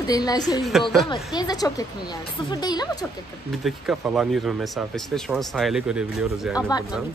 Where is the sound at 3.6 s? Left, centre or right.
Centre.